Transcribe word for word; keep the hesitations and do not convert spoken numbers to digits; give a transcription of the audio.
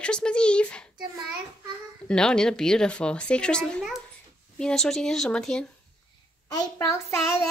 Christmas Eve. No, 你的 beautiful. Say Christmas. 米娜说今天是什么天？ April seventh.